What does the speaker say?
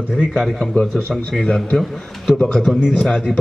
धेरै कार्यक्रम गर्थ्यौँ, सँगसँगै जान्थ्यौँ। त्यो बखतमा निरसाजी।